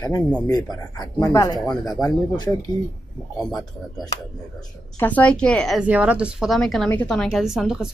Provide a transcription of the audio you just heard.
کردن اینا می‌بره. حتما استخوان double می باشه که مقاومت خود داشته می داشته باشه. کسایی که از زیورات استفاده می‌کنن می‌تونن که از این صندوق.